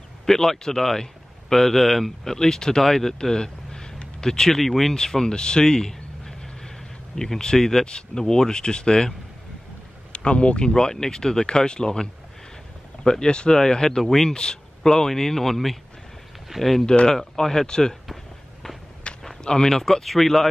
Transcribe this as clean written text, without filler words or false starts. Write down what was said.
Bit like today, but at least today that the chilly winds from the sea, you can see that's the water's just there. I'm walking right next to the coastline, but yesterday I had the winds blowing in on me, and I had to, I mean, I've got three layers.